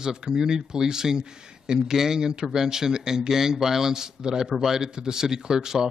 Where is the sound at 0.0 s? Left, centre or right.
Centre.